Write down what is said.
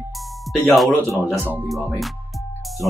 100ကိုတော့ကျွန်တော်လက်ဆောင်ပေးပါမယ်။ ကျွန်တော်